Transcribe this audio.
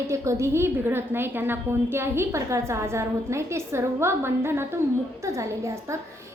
ते कधीही बिघडत नाही, त्यांना कोणत्याही प्रकारचा आजार होत नाही, ते सर्व बंधनातून मुक्त झालेले असतात.